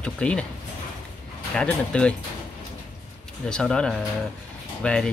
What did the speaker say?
Chục ký này, cá rất là tươi. Rồi sau đó là về thì.